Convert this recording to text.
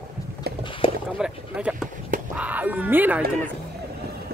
頑張れ、ナイキャ。あー、うめえな、相手の。